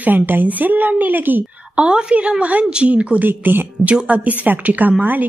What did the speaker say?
फैंटाइन से लड़ने लगी। और फिर हम वहाँ जीन को देखते हैं जो अब इस फैक्ट्री का मालिक।